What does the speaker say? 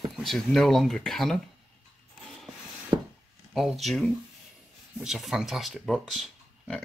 Which is no longer canon. All Dune, which are fantastic books.